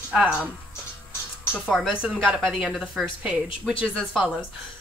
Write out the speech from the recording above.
before. Most of them got it by the end of the first page, which is as follows.